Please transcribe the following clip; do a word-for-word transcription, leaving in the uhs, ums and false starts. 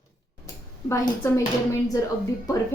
बाहीचं measurement जर अगदी perfect.